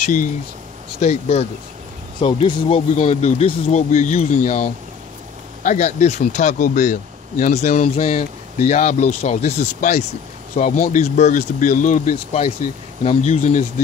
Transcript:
Cheese steak burgers. So this is what we're gonna do. This is what we're using, y'all. I got this from Taco Bell. You understand what I'm saying? Diablo sauce. This is spicy. So I want these burgers to be a little bit spicy, and I'm using this.